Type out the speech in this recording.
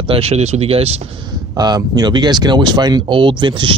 I thought I'd share this with you guys. You know, if you guys can always find old vintage